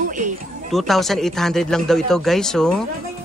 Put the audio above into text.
2,800 lang daw ito, guys, oh.